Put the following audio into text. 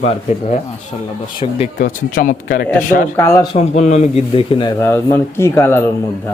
Perfect ভাই। মাশাআল্লাহ, দর্শক দেখতে পাচ্ছেন চমৎকার একটা এত কালার সম্পন্ন আমি গির দেখি নাই ভাই, মানে কি কালার ওর মধ্যে।